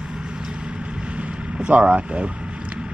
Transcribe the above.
It's all right though.